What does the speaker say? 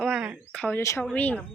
ราะว่าเขาจะชอบวิ่ง